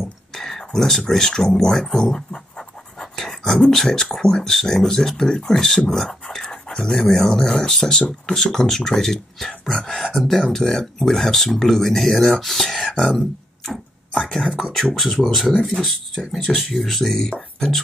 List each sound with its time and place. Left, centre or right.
0.3 s a sound: centre
0.7 s speech: centre
2.1 s scratch: centre
4.6 s speech: centre
13.7 s a sound: centre
14.6 s speech: centre
15.5 s speech: centre